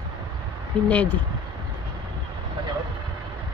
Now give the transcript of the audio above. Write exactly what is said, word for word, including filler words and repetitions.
في النادي.